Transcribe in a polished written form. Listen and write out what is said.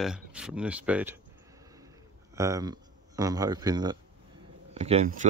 From this bed, and I'm hoping that again.